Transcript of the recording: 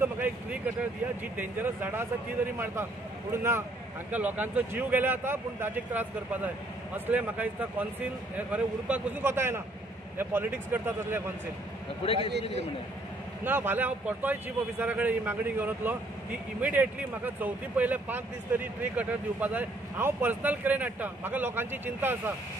म्हाका एक tree cutter दिया, जी डेंजरस झाडां आसा ती तरी मारता, पूण ना हांकां लोकांचो जीव गेले आतां, पूण ताजेक त्रास करपा जाय. असले म्हाका दिसता कॉन्सील हे खरें उरपाक पसून कोता येना, हे पॉलिटिक्स करता तसले कॉन्सील. फुडें कितें म्हणणें? ना, फाल्यां हांव परतोय चीफ ऑफिसरा कडेन ही मागणी घेवन वतलो की इमिडिएटली म्हाका चवथी पयले 5 दीस तरी ट्री कटर दिवपा जाय. हांव पर्सनल क्रेन हाडटा, म्हाका लोकांची चिंता आसा.